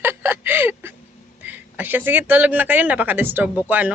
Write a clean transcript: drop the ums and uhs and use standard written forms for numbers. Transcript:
Asya, sige, tulog na kayo. Napakadisturbo ko, ano?